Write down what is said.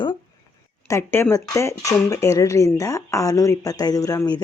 ತಟ್ಟೆ ಮತ್ತು ಚೊಂಬು ಎರಡರಿಂದ 625 ಗ್ರಾಮ್ ಇದೆ.